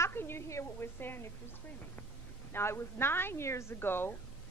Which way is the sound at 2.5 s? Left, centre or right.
Left.